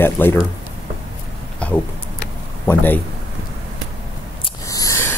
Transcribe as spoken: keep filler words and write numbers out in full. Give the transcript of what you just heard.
That later, I hope, one day.